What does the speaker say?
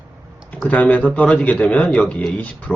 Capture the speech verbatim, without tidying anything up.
그 다음에서 떨어지게 되면 여기에 이십 퍼센트.